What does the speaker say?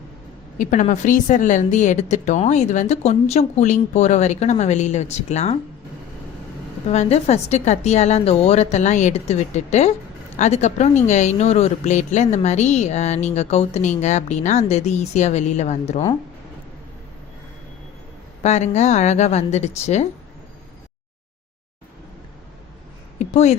இப்போ நம்ம ஃப்ரீசர்லேருந்து எடுத்துட்டோம். இது வந்து கொஞ்சம் கூலிங் போகிற வரைக்கும் நம்ம வெளியில் வச்சுக்கலாம். இப்போ வந்து ஃபஸ்ட்டு கத்தியால் அந்த ஓரத்தெல்லாம் எடுத்து விட்டுட்டு அதுக்கப்புறம் நீங்கள் இன்னொரு ஒரு பிளேட்டில் இந்த மாதிரி நீங்கள் கவுத்துனீங்க அப்படின்னா அந்த இது ஈஸியாக வெளியில் வந்துடும். பாருங்கள், அழகாக வந்துடுச்சு. இப்போது.